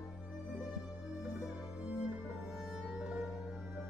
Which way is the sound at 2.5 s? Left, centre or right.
Centre.